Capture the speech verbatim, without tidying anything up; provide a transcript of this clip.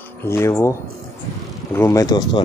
ये वो रूम है दोस्तों।